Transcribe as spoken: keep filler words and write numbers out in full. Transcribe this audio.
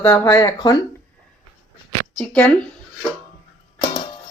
দাদা ভাই এখন চিকেন।